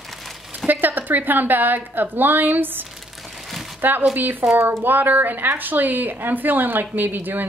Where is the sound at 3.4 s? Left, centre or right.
Centre.